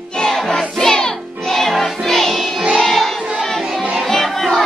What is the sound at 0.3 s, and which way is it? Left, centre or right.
Music, centre.